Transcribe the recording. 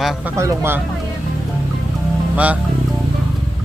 มาค่อยๆลงมา มา